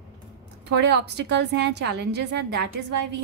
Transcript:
थोड़े ऑब्स्टिकल्स हैं, चैलेंजेस हैं, that is why we